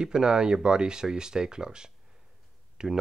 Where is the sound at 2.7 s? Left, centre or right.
Centre.